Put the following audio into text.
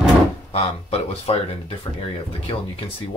But it was fired in a different area of the kiln. You can see